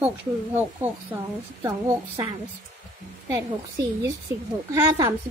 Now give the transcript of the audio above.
6 1 6 6 2 12 6 3 8 6 4 24 6 5 30.